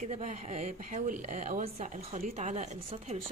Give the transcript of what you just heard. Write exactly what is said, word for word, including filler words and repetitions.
كده بحاول أوزع الخليط على السطح.